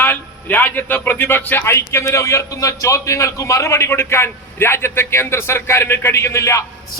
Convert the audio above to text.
രാജ്യത്തെ പ്രതിപക്ഷ ഐക്യനിര ഉയർത്തുന്ന ചോദ്യങ്ങൾക്ക് മറുപടി കൊടുക്കാൻ രാജ്യത്തെ കേന്ദ്ര സർക്കാരിന് കഴിയുന്നില്ല.